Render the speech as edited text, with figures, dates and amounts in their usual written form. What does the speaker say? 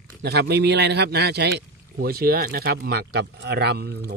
นะครับ ไม่มีอะไรนะครับนะใช้หัวเชื้อนะครับ หมักกับรำ